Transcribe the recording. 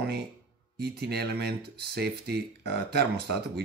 Heating element safety thermostat, which